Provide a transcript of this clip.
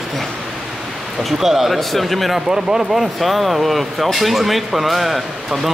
Acho o caralho. Para de se admirar, bora, bora, bora. Tá, é alto rendimento, pô, não é. Tá dando.